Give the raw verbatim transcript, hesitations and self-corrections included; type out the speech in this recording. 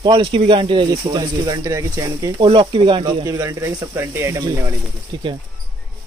Polish की भी guarantee रहेगी इसकी, पॉलिश की गारंटी रहेगी चैन की और लॉक की भी गारंटी लॉक की भी गारंटी रहेगी, सब गारंटी आइटम मिलने वाली है। ठीक है।